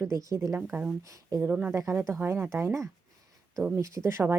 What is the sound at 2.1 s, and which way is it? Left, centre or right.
Speech, right.